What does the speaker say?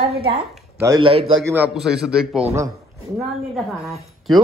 बेटा। दादी लाइट ताकि मैं आपको सही से देख पाऊँ ना। ना नहीं दिखाना। क्यों?